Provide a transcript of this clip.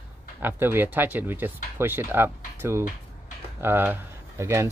After we attach it, we just push it up to again.